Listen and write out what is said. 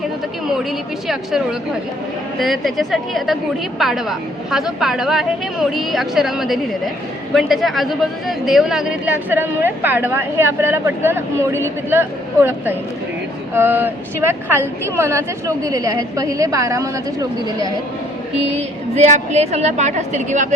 हेच होतं की मोडी लिपीशी अक्षर ओळख व्हावी, तर त्याच्यासाठी आता गुढी पाडवा, हा जो पाडवा आहे हे मोडी अक्षरांमध्ये लिहिलेलं आहे, पण त्याच्या आजूबाजूच्या देवनागरीतल्या अक्षरांमुळे पाडवा हे आपल्याला पटकन मोडी लिपीतलं ओळखता येईल. शिवाय खालती मनाचे श्लोक दिलेले आहेत. पहिले 12 मनाचे श्लोक दिलेले आहेत की जे आपले समजा पाठ असतील किंवा आपले.